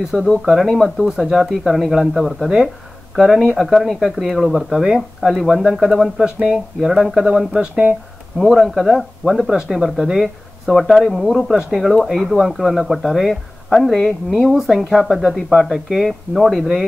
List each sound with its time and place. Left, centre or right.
0.1 s speech: centre
1.0 s speech: centre
1.4 s speech: centre
8.4 s speech: centre